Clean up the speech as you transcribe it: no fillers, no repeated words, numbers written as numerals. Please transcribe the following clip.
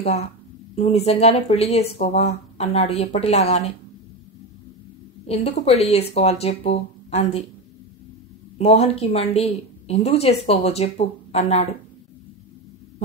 నువ్వు నిజంగానే పెళ్లి చేసుకోవా అన్నాడు ఎప్పటిలాగానే. ఎందుకు పెళ్లి చేసుకోవాలి చెప్పు అంది. మోహన్కి మండి ఎందుకు చేసుకోవో చెప్పు అన్నాడు.